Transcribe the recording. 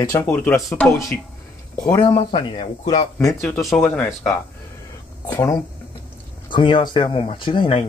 めちゃんこウルトラスーパー美味しい。これはまさにね、オクラ、めんつゆと生姜じゃないですか。この組み合わせはもう間違いない。